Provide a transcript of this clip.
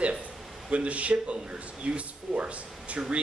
Fifth, when the shipowners use force to